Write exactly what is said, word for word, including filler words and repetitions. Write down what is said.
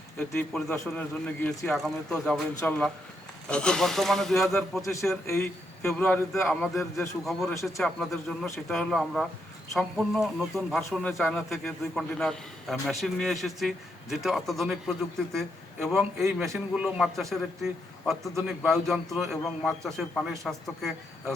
এটি পরিদর্শনের জন্য গিয়েছি, আগামীতেও যাবো ইনশাল্লাহ। তো বর্তমানে দুই হাজার পঁচিশের এই ফেব্রুয়ারিতে আমাদের যে সুখবর এসেছে আপনাদের জন্য, সেটা হলো আমরা সম্পূর্ণ নতুন ভার্সনে চায়না থেকে দুই কন্টেনার মেশিন নিয়ে এসেছি, যেটা অত্যাধুনিক প্রযুক্তিতে, এবং এই মেশিনগুলো মাছ চাষের একটি অত্যাধুনিক বায়ুযন্ত্র এবং মাছ চাষের পানির স্বাস্থ্যকে।